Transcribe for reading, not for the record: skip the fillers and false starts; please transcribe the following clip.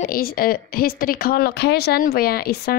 Is a historical location where Isan.